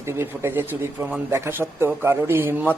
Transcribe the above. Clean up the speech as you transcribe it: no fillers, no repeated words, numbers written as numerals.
CCTV ফুটেজে চুরির প্রমাণ দেখা সত্ত্বেও কারোরই হিম্মত।